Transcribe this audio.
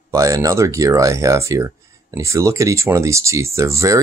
by another gear I have here. And if you look at each one of these teeth, they're very